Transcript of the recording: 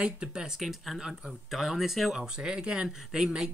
Make the best games, and I'll die on this hill, I'll say it again, they make